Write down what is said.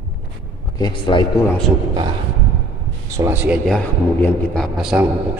Oke, setelah itu langsung kita isolasi aja, kemudian kita pasang untuk